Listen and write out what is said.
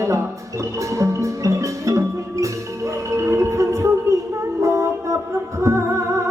เหรอ ใจดี คำโชคดีมาก บอกกับน้ำค้า